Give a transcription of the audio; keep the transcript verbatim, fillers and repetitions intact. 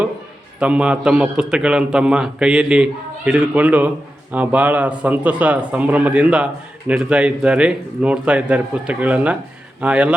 ತಮ್ಮ ತಮ್ಮ ಪುಸ್ತಕಗಳನ್ನು ತಮ್ಮ ಕೈಯಲ್ಲಿ ಹಿಡಿದುಕೊಂಡು ಬಹಳ ಸಂತಸ ಸಂಭ್ರಮದಿಂದ ನಡೀತಾ ಇದ್ದಾರೆ, ನೋಡ್ತಾ ಇದ್ದಾರೆ ಪುಸ್ತಕಗಳನ್ನ. ಎಲ್ಲ.